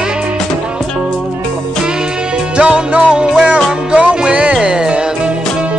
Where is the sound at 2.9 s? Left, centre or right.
Right.